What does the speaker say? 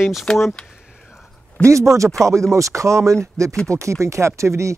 Names for them. These birds are probably the most common that people keep in captivity.